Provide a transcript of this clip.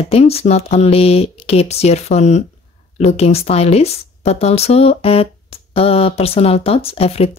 Settings not only keeps your phone looking stylish, but also add a personal touch every